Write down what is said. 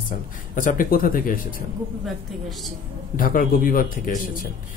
আচ্ছা, আপনি কোথা থেকে এসেছেন? গোপীবাগ থেকে এসেছি। ঢাকার গোপীবাগ থেকে এসেছেন।